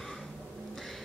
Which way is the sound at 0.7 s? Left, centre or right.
Centre.